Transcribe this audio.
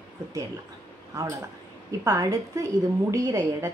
குத்திடலாம். அவ்வளோதான். இப்போ அடுத்து இது முடிகிற இடத்துல.